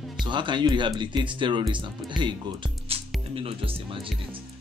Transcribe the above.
So how can you rehabilitate terrorists and put, hey God, let me not just imagine it.